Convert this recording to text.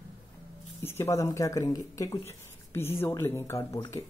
इसके बाद हम क्या करेंगे कि कुछ पीसीज और लेंगे कार्डबोर्ड के।